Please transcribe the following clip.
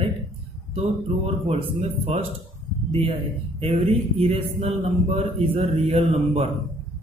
Right. तो true और false में फर्स्ट दिया है every irrational number is a real number.